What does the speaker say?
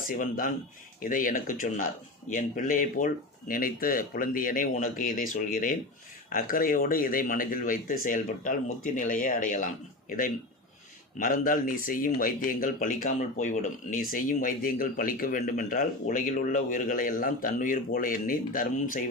சிவன் தான் இதை எனக்கு சொன்னார். என் பிள்ளையைப் போல் நினைத்து புலந்தியனே உனக்கு இதை சொல்கிறேன். அக்கறையோடு இதை மனதில் வைத்து செயல்பட்டால் முத்தி நிலையை அடையலாம். இதை மறந்தால் நீ செய்யும் வைத்தியங்கள் பலிக்காமல் போய்விடும். நீ செய்யும் வைத்தியங்கள் பலிக்க வேண்டுமென்றால் உலகிலுள்ள உயிர்களையெல்லாம் தன்னுயிர் போல எண்ணி தர்மம்.